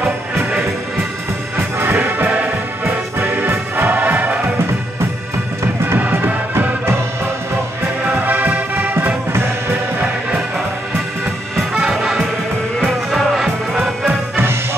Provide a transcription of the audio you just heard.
Op je. Je bent.